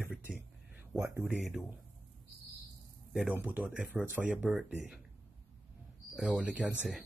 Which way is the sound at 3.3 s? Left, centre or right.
Right.